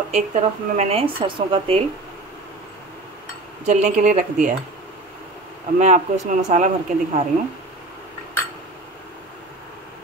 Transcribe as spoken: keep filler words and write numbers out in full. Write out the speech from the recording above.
एक तरफ में मैंने सरसों का तेल जलने के लिए रख दिया है। अब मैं आपको इसमें मसाला भर के दिखा रही हूँ।